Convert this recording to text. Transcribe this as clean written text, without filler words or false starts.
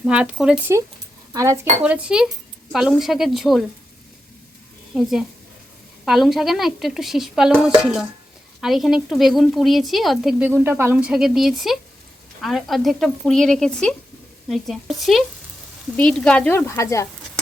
ভাত করেছি, আর আজকে করেছি পালং শাকের ঝোল। এই যে পালং শাকে না একটু একটু শীষ পালংও ছিল, আর এখানে একটু বেগুন পুড়িয়েছি, অর্ধেক বেগুনটা পালং শাকে দিয়েছি আর অর্ধেকটা পুড়িয়ে রেখেছি। এই যে করছি বিট গাজর ভাজা।